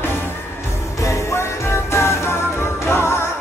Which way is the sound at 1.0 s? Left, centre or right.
Left.